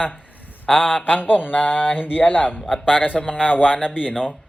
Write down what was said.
kangkong na hindi alam at para sa mga wannabe, no?